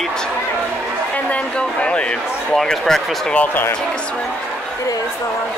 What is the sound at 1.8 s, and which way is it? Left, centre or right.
Speech, centre.